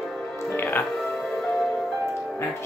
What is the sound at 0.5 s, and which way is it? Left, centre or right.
Music, left.